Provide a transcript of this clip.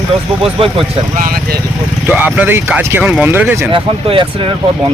বসবো বসবোই করছেন। তো আপনাদের কি কাজ কি এখন বন্ধ রেখেছেন? এখন তো অ্যাক্সিডেন্টের পর বন্ধ।